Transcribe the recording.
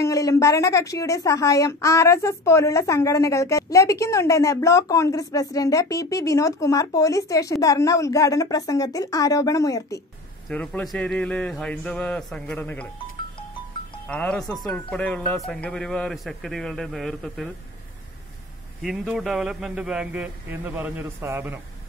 ങ്ങളിലും ഭരണകക്ഷിയുടെ സഹായം RSS പോലുള്ള സംഘടനകൾക്ക് ലഭിക്കുന്നുണ്ടെന്ന് block Congress president PP Vinod Kumar police station ധർണ ഉദ്ഘാടന പ്രസംഗത്തിൽ ആരോപണമുയർത്തി. ചെർപ്പുളശ്ശേരിയിലെ ഹൈന്ദവ സംഘടനകൾ RSS ഉൾപ്പെടെയുള്ള സംഘപരിവാർ ശക്തികളുടെ നേതൃത്വത്തിൽ ഹിന്ദു ഡെവലപ്മെന്റ് ബാങ്ക് എന്ന് പറഞ്ഞൊരു സ്ഥാപനം.